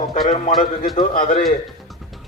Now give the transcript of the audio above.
ಕಾರ್ಯಕ್ರಮ ಮಾಡೋಕ್ಕಾಗಿದ್ದು, ಆದರೆ.